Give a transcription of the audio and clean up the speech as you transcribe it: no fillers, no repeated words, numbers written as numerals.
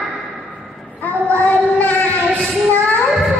Our national.